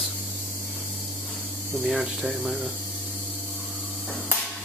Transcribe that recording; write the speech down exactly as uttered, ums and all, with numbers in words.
On the agitator motor.